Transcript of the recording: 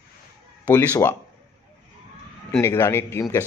Police व निगरानी team के।